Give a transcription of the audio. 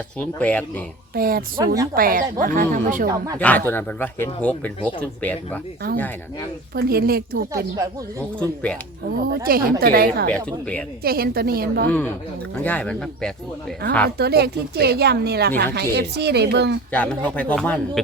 808นี่ 808นะคะท่านผู้ชม ย่ายตัวนั้นเป็นว่าเห็น6เป็น608วะ เอ้า ย่ายนั่น เพิ่นเห็นเลขถูกเป็น 608 โอ้เจเห็นตัวใดค่ะ 808 เจเห็นตัวนี้เห็นบ่ อืมทางย่ายมันมา808 เอาตัวเลขที่เจย้ำนี่แหละค่ะให้ FC ได้เบิ่ง จ้ามันเขาไปเขามัน